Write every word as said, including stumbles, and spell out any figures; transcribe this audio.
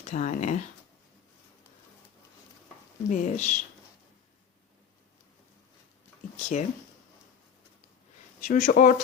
Tane. Bir, iki. Şimdi şu orta.